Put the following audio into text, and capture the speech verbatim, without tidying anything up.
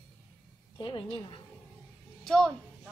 Thế phải như nào? Chôn.